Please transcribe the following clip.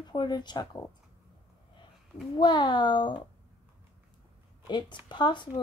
Porter chuckled. Well, it's possible.